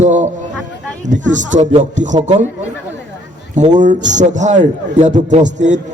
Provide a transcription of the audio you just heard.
বিশিষ্ট ব্যক্তিসকল, মোৰ শ্ৰদ্ধাৰ ইয়াত উপস্থিত।